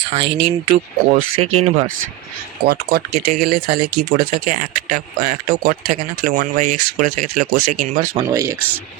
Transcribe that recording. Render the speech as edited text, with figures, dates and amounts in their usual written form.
Sine into cosec inverse, cot cot কেটে গেলে তাহলে কি পড়ে থাকে? একটাও কট থাকে না, তাহলে one by x পড়ে থাকে। তাহলে cosec inverse one by x।